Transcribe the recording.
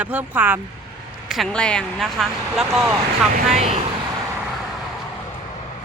เพิ่มความ แข็งแรงนะคะ แล้วก็ทำให้